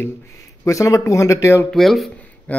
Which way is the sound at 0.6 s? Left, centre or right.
Left.